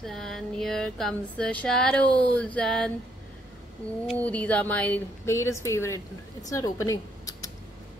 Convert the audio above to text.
And here comes the shadows, and ooh, these are my latest favorite. It's not opening.